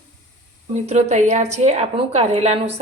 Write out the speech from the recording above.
મિત્રો, તૈયાર છે આપણું કારેલાનું.